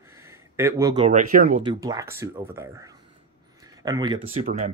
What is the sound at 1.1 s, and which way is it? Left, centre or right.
Speech, right.